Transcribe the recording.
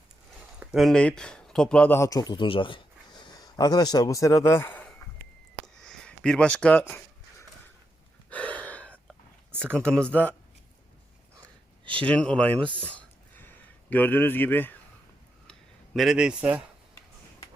Önleyip toprağa daha çok tutunacak. Arkadaşlar, bu serada bir başka sıkıntımız da şirin olayımız. Gördüğünüz gibi neredeyse.